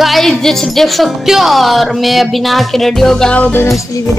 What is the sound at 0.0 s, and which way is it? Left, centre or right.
Speech, centre.